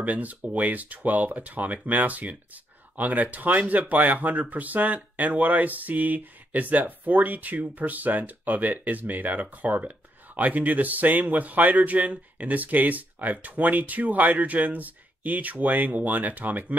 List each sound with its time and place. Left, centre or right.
0.0 s speech: right